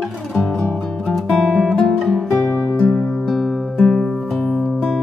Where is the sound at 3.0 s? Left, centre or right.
Centre.